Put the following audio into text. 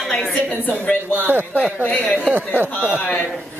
Like sipping some red wine. Like they are hitting it hard.